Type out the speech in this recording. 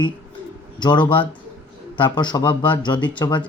জড়বাদ, তারপর স্বভাববাদ, যদৃচ্ছাবাদ।